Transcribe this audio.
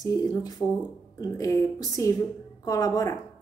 No que for possível, colaborar.